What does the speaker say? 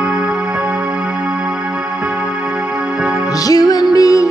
You and me.